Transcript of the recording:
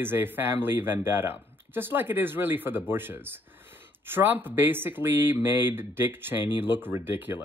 Is a family vendetta, just like it is really for the Bushes. Trump basically made Dick Cheney look ridiculous.